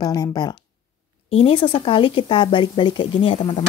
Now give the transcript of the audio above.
nempel-nempel. Ini sesekali kita balik-balik kayak gini ya teman-teman.